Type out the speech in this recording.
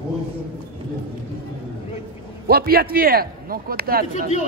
Оп, я тве! Ну куда ты?